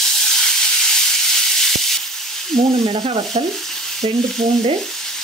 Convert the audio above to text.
3 மிளகாய் வத்தல், 2 பூண்டு.